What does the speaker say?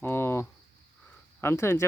아무튼 이제.